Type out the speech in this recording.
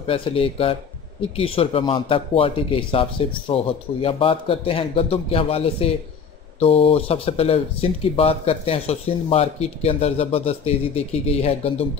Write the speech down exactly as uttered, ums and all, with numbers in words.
रुपये से लेकर इक्कीस सौ रुपये मान तक क्वालिटी के हिसाब से फ़रोख्त हुई। अब बात करते हैं गंदम के हवाले से, तो सबसे पहले सिंध की बात करते हैं। सो सिंध मार्केट के अंदर ज़बरदस्त तेज़ी देखी गई है गंदम।